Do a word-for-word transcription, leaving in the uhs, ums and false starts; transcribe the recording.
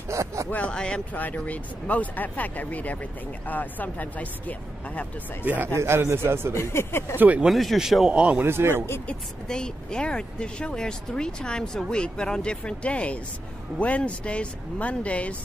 Well, I am trying to read most. In fact, I read everything. Uh, sometimes I skip, I have to say. Sometimes Yeah, out of I skip. necessity. So wait, when is your show on? When is it air? Well, it, it's they air. The show airs three times a week, but on different days. Wednesdays, Mondays,